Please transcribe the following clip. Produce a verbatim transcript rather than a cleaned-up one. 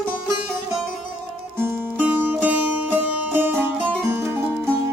(no speech)